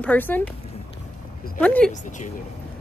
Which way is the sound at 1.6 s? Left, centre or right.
Centre.